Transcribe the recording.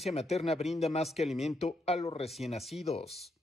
Materna brinda más que alimento a los recién nacidos.